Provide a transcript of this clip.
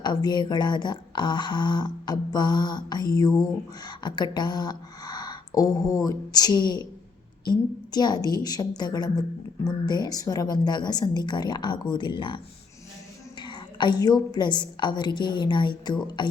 ಅವ್ಯಯಗಳಾದ ಆಹಾ, ಅಬ್ಬಾ, ಅಯ್ಯೋ, ಅಕಟ, ಓಹೋ, ಛೇ ಇತ್ಯಾದಿ ಶಬ್ದಗಳ ಮುಂದೆ ಸ್ವರ ಬಂದಾಗ ಸಂಧಿಕಾರ್ಯ ಆಗುವುದಿಲ್ಲ. ಅಯ್ಯೋ ಪ್ಲಸ್ ಅವರಿಗೆ ಏನಾಯಿತು?